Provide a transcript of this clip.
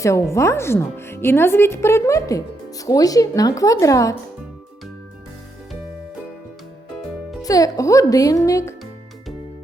Уважно і назвіть предмети, схожі на квадрат. Це годинник.